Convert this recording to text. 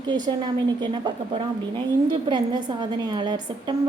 நாம் இன்றைக்கி என்ன பார்க்க போகிறோம் அப்படின்னா, இன்று பிறந்த சாதனையாளர். செப்டம்பர்.